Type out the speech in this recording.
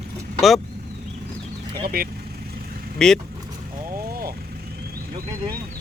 ปึ๊บ แล้วก็บิด บิด โอ้ ยกนิดนึง